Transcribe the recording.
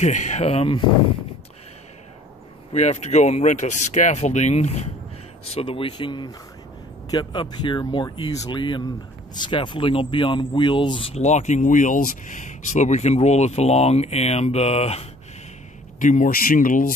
Okay, we have to go and rent a scaffolding so that we can get up here more easily, and scaffolding will be on wheels, locking wheels, so that we can roll it along and do more shingles.